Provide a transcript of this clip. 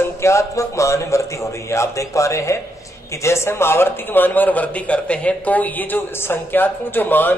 संख्यात्मक मान में वृद्धि हो रही है। आप देख पा रहे हैं कि जैसे हम आवर्ती के मान में अगर वृद्धि करते हैं तो ये जो संख्यात्मक जो मान।